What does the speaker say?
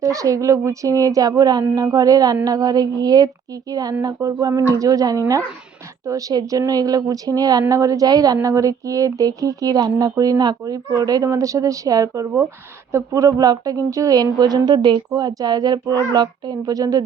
তো সেগুলো গুছিয়ে নিয়ে যাব রান্নাঘরে। রান্নাঘরে গিয়ে কী কী রান্না করব আমি নিজেও জানি না, তো সেজন্য এগুলো গুছিয়ে নিয়ে রান্নাঘরে যাই। রান্নাঘরে গিয়ে দেখি কী রান্না করি না করি, পুরোটাই তোমাদের সাথে শেয়ার করব। তো পুরো ব্লগটা কিন্তু এন্ড পর্যন্ত দেখো, আর যারা যারা পুরো ব্লগটা এন্ড পর্যন্ত।